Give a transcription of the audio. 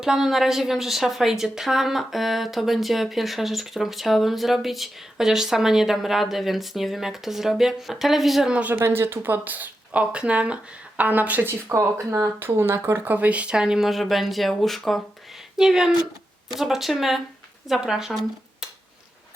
Planu na razie wiem, że szafa idzie tam. To będzie pierwsza rzecz, którą chciałabym zrobić, chociaż sama nie dam rady, więc nie wiem, jak to zrobię. Telewizor może będzie tu pod oknem, a naprzeciwko okna tu na korkowej ścianie może będzie łóżko. Nie wiem, zobaczymy. Zapraszam.